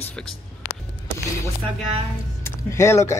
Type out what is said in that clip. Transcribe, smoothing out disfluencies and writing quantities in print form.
Fixed. What's up, guys? Hello, guys.